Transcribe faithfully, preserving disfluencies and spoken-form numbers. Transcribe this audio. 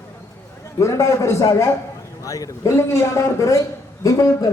இரண்டாவது பரிசாக வெள்ளிங்கிரி ஆண்டவர் துறை விபுல்.